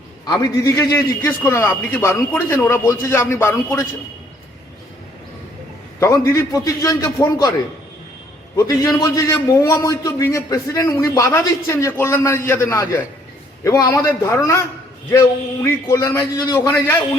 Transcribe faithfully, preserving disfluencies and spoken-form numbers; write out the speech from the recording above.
আমি দিদিকে যে জিজ্ঞেস করলাম, আপনি কি বারণ করেছেন? ওরা বলছে যে আপনি বারণ করেছেন। তখন দিদি প্রতীক জৈনকে ফোন করে। প্রতীক জৈন বলছে যে Mahua Moitra being a president, উনি বাধা দিচ্ছেন যে কল্যাণ ব্যানার্জি যাতে না যায়, এবং আমাদের ধারণা যে উনি কল্যাণ ব্যানার্জি যদি ওখানে যায় উনি।